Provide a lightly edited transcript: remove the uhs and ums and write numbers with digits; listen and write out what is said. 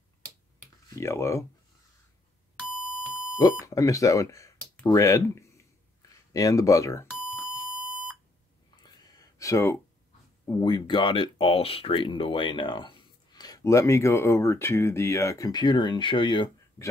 Yellow. Oh, I missed that one. Red. And the buzzer. So we've got it all straightened away now. Let me go over to the computer and show you.